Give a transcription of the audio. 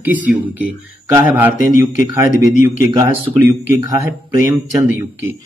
किस युग के? का है भारतेंदु युग के, खा है द्विवेदी युग के, गा है शुक्ल युग के, घा है प्रेमचंद युग के।